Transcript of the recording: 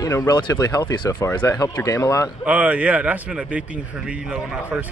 Relatively healthy so far. Has that helped your game a lot? Yeah, that's been a big thing for me. When I first